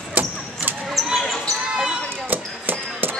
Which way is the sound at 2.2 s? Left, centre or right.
Right.